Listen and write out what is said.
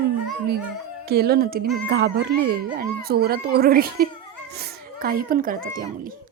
मी केलं ना तिने, मी घाबरले आणि जोरात ओरडले. काही पण करतात या मुली.